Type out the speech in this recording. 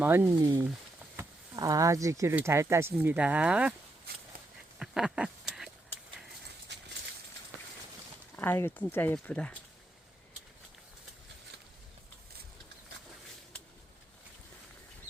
언니 아주 귤을 잘 따십니다. 아이고 진짜 예쁘다.